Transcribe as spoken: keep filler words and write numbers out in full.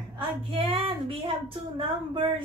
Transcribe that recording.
Again, we have two numbers.